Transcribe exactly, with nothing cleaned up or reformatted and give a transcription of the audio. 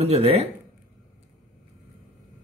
முடிஞ்சது.